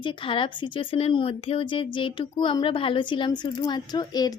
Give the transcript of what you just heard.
যে খারাপ সিচুয়েশনের মধ্যেও যে যেটুকু আমরা ভালো ছিলাম শুধুমাত্র এর।